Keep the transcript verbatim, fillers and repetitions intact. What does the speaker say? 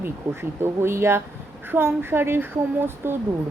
বিকশিত হইয়া সংসারের সমস্ত।